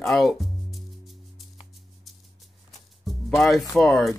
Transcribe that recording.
Out by far.